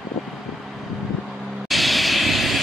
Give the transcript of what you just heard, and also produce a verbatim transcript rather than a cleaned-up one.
(no speech)